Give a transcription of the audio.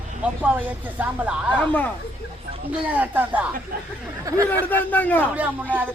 அப்பாவை ஏற்று சாம்பலா? ஆமா. இங்க ஏன் எடுத்தாண்டா? உயிரோடு தான் இருந்தாங்க. அப்படியா முன்ன அது.